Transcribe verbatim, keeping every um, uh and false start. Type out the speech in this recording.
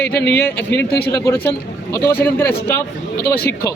এটা নিয়ে এক মিনিট থেকে সেটা করেছেন, অথবা সেখানকার স্টাফ অথবা শিক্ষক।